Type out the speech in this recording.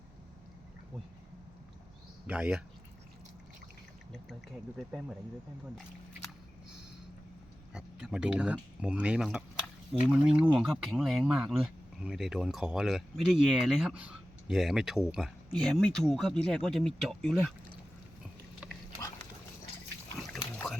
ใหญ่อะ เล็กไปแขกดูไปแป้งเหมือนอะไรอยู่ไปแป้งก่อน ครับ มาดูมุมนี้บ้างครับ ปูมันไม่ง่วงครับ แข็งแรงมากเลย ไม่ได้โดนขอเลย ไม่ได้แย่เลยครับ แย่ไม่ถูกอ่ะ แย่ไม่ถูกครับทีแรกก็จะมีเจาะอยู่แล้วดูกัน